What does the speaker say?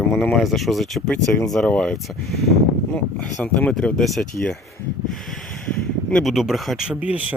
Йому немає за що зачепитися, він заривається. Ну, сантиметрів 10 є. Не буду брехати, що більше.